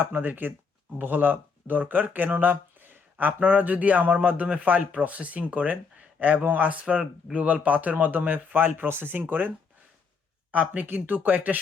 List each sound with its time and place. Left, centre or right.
0.0 s speech: right
10.5 s speech: right